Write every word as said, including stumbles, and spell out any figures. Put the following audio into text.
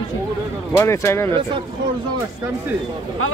Bunlar neçə ilə ötür? Xoruzlar istəmisiniz?